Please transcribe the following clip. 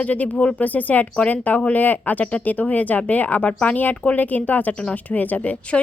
যদি ভুল প্রসেসে অ্যাড করেন তাহলে আচারটা তেতো হয়ে যাবে, আবার পানি অ্যাড করলে কিন্তু আচারটা নষ্ট হয়ে যাবে।